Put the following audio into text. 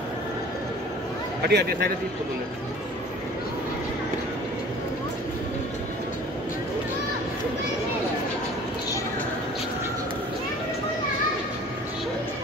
हटिए हटिए, साइड से फोटो ले।